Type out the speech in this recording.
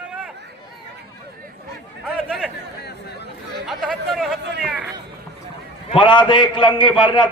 पण आज एक लंगी भरण्यात.